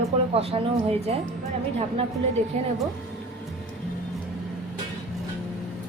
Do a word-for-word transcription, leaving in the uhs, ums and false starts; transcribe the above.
করে কষানো হয়ে যায়। এবার আমি ঢাকনা খুলে দেখে নেব।